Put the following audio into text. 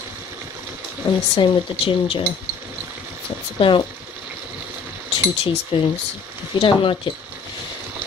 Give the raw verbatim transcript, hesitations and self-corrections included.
And the same with the ginger. So it's about two teaspoons. If you don't like it